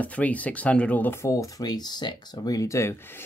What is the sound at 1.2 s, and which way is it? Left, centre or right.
Speech, left.